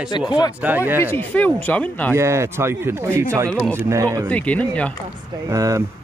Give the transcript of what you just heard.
They're quite busy fields, though, aren't they? Yeah, token, a few tokens in there. A lot of digging, haven't you?